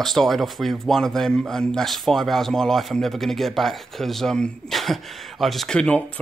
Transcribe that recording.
I started off with one of them, and that's 5 hours of my life I'm never going to get back, because I just could not, for